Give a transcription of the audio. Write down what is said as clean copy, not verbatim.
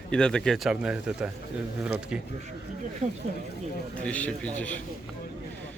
Ile takie czarne te wywrotki? 250.